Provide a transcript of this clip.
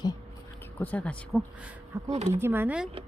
이렇게 꽂아가지고 하고, 미니마는.